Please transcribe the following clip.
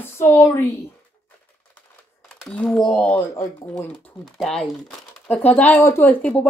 Sorry. You all are going to die. Because I want to escape.